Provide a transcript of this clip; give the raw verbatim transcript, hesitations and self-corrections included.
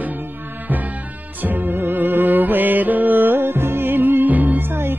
笑花落沉在。